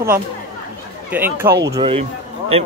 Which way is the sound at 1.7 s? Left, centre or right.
Centre.